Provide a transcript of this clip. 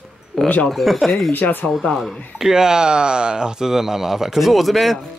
我不晓得，今天雨下超大的。啊，真的蛮麻烦。可是我这边。